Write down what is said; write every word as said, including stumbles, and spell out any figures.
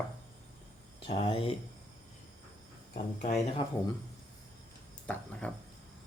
ใช้ กรรไกรนะครับผม ตัดนะครับ